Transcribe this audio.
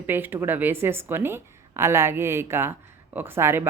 Paste కూడా వేసేసుకొని అలాగే ఇక ఒకసారి.